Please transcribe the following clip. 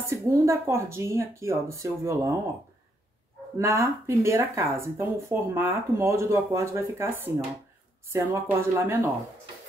Segunda cordinha aqui, ó, do seu violão, ó, na primeira casa. Então, o formato, o molde do acorde vai ficar assim, ó, sendo um acorde Lá menor.